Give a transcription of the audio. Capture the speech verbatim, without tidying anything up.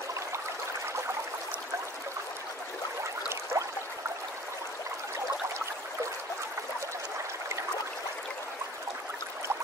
(no speech)